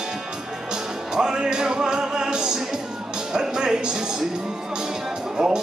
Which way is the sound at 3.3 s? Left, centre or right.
Centre.